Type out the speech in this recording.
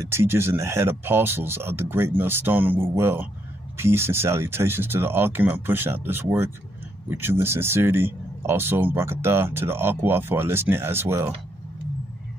The teachers and the head apostles of the Great Millstone were well. Peace and salutations to the Akim and pushing out this work with truth and sincerity. Also, Brakatah to the Aqua for listening as well.